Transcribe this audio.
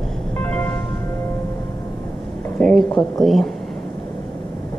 Very quickly.